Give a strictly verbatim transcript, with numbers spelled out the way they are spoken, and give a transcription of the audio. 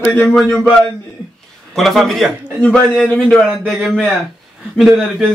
Tegemeo nyumbani. Kuna familia? Nyumbani yani mimi ndo wananitegemea. Mimi ndo nalipia.